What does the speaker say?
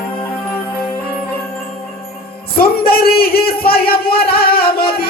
सुंदरी ही स्वयंवरामधी.